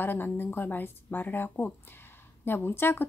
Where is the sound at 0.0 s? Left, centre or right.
Left.